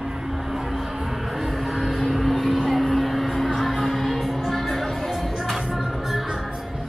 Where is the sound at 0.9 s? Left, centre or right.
Centre.